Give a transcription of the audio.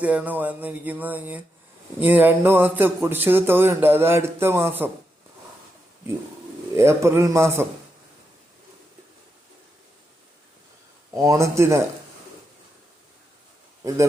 വന്നിരിക്കുന്നത്. ഇനി 2 മാസത്തെ കുടിശ്ശിക തുകയുണ്ട്. അത് അടുത്ത മാസം ഏപ്രിൽ മാസം ഓണത്തിന്. വിതരണം.